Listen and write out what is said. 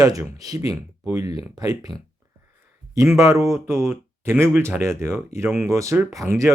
하중, 히빙, 보일링, 파이핑. 인바로 또 대매우기를 잘해야 돼요. 이런 것을 방지하기.